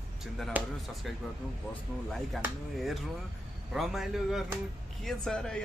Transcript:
चिन्ता नगर्नु, सब्सक्राइब गर्नु, बस्नु, लाइक हान्नु, हेर्नु, रमाइलो गर्नु, के छ र।